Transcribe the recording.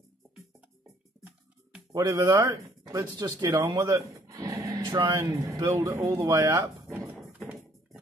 Whatever though, let's just get on with it. Try and build it all the way up.